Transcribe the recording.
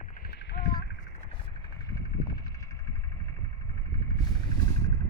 Oya.